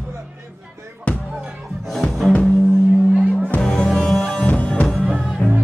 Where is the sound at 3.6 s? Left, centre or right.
Centre.